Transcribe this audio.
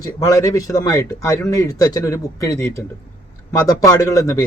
വളരെ വിശദമായിട്ട് അരുൺ എഴുത്തച്ഛൻ ഒരു ബുക്ക് എഴുതിയിട്ടുണ്ട്, മതപ്പാടുകൾ എന്ന പേര്.